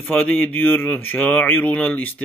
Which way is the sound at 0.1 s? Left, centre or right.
Left.